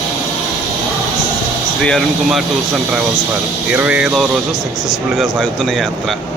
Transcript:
Shri Arun Kumar tours and travels వారు 25వ రోజు సక్సెస్ఫుల్గా సాగుతున్న యాత్ర.